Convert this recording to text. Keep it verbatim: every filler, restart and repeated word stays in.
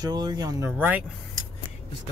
Jewelry on the right.